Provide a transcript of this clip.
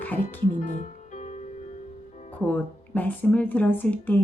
가리킴이니 곧 말씀을 들었을 때.